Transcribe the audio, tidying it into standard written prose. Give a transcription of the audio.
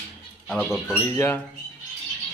A la tortolilla.